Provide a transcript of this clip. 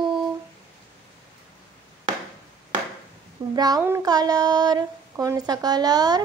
Brown colour. कौन सा colour?